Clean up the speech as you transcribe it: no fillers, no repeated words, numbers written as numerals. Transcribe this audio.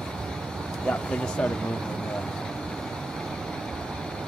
Yeah, they just started moving. Yeah.